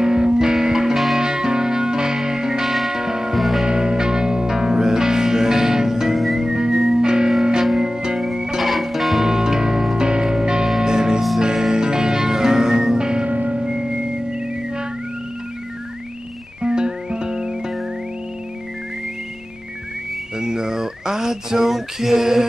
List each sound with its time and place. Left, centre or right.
0.0 s music: centre
0.9 s music: centre
1.2 s music: centre
3.3 s music: centre
3.6 s music: centre
8.5 s music: centre
9.2 s music: centre
13.3 s music: right
13.6 s music: centre
16.6 s music: right
20.3 s a sound: centre